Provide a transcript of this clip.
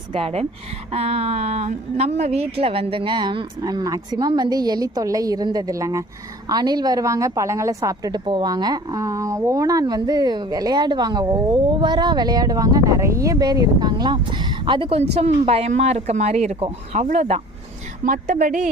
Garden. நம்ம வீட்டில் வந்துங்க மேக்ஸிமம் வந்து எலி தொல்லை இருந்தது இல்லைங்க. அணில் வருவாங்க, பழங்களை சாப்பிட்டுட்டு போவாங்க. ஓணான் வந்து விளையாடுவாங்க, ஓவராக விளையாடுவாங்க. நிறைய பேர் இருக்காங்களா, அது கொஞ்சம் பயமாக இருக்க மாதிரி இருக்கும், அவ்வளோதான். மற்றபடி.